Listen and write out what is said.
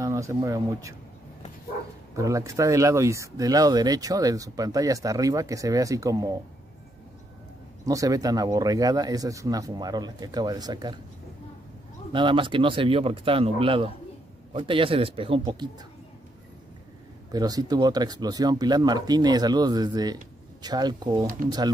No se mueve mucho. Pero la que está del lado derecho de su pantalla hasta arriba, que se ve así como... no se ve tan aborregada, esa es una fumarola que acaba de sacar. Nada más que no se vio porque estaba nublado. Ahorita ya se despejó un poquito. Pero sí tuvo otra explosión. Pilar Martínez, saludos desde Chalco. Un saludo.